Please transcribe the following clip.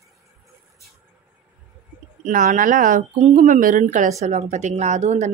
நான் நல்லா குங்கும மெரூன் கலர் சொல்லுவாங்க பார்த்தீங்களா, அதுவும் இந்த.